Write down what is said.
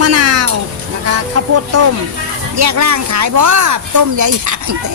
มะนาวนะคะข้าวโพดต้ม แยกร่างขายบ่ต้มใหญ่อย่าง